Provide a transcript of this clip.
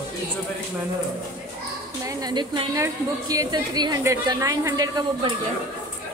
300 में रिक्लाइनर। मैं recliner book किए थे 300 का, 900 का वो बढ़ गया।